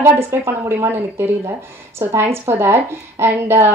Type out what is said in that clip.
அழகாக டிஸ்கிரைப் பண்ண முடியுமான்னு எனக்கு தெரியல. So thanks for that. And.